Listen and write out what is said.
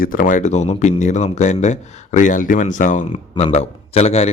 വിചിത്രമായിട്ട് തോന്നും. പിന്നീട് നമുക്കതിന്റെ റിയാലിറ്റി മനസ്സിലാവുന്നുണ്ടാവും. ചില കാര്യങ്ങൾ.